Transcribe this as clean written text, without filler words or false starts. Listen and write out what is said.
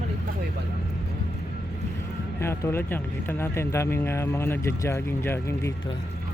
Maliit na kuweba lang. Kaya tulad niyan, kita natin daming mga nagja-jogging-jogging dito.